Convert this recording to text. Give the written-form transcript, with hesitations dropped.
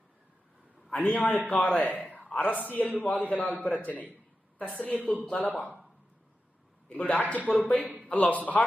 அநியாயக்கார அரசியல்வாதிகளால் பிரச்சனை. தஸ்லீத்து தலபா. எங்களுடைய ஆட்சி பொறுப்பை அல்லாஹ் சுப்ஹானஹு.